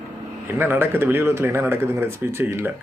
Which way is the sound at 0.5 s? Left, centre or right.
Right.